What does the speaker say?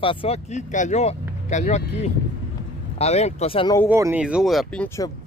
Pasó aquí, cayó aquí adentro, o sea, no hubo ni duda, pinche.